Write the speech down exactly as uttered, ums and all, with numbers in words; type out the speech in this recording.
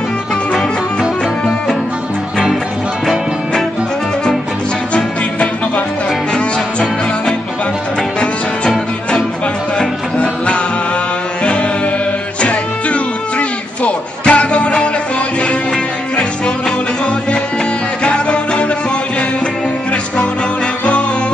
Siamo giunti nel novanta, siamo giunti nel novanta, siamo giunti nel novanta. Check, two, three, four. Cadono le foglie, crescono le foglie, cadono le foglie, crescono le foglie.